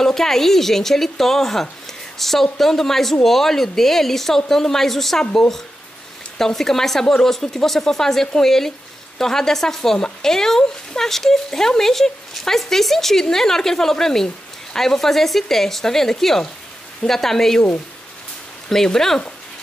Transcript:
Falou que aí, gente, ele torra, soltando mais o óleo dele e soltando mais o sabor. Então fica mais saboroso tudo que você for fazer com ele torrado dessa forma. Eu acho que realmente fez sentido, né? Na hora que ele falou pra mim. Aí eu vou fazer esse teste, tá vendo aqui, ó? Ainda tá meio branco.